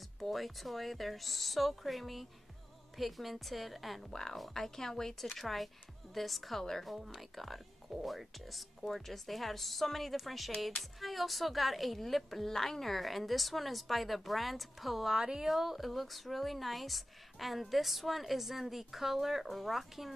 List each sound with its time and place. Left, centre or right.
0.2 s speech: centre
4.1 s speech: centre
6.6 s speech: centre
6.9 s speech: centre
15.1 s a woman's voice: centre
15.4 s speech: centre